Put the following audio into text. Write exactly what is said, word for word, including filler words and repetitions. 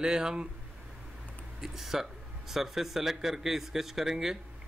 पहले हम surface select करके स्केच करेंगे।